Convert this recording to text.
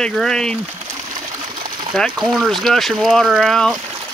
Big rain. That corner's gushing water out.